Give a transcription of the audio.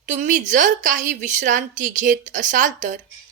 तुम्ही जर काही विश्रांती घेत असाल तर.